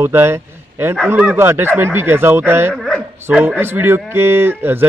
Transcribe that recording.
होता है एंड उन लोगों का अटैचमेंट भी कैसा होता है। सो इस वीडियो के।